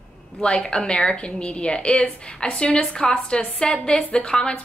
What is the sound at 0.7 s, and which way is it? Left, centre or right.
A woman's voice, centre.